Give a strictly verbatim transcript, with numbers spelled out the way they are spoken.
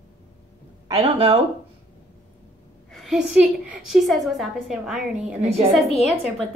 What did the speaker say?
I don't know. She she says what's opposite of irony, and then she says the answer, but.